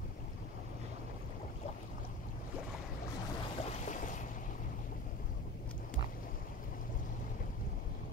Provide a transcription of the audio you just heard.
(no speech)